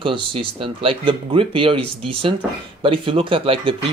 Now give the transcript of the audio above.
Consistent. Like the grip here is decent, but if you look at like the